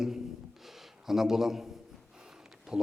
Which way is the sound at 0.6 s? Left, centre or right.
Centre.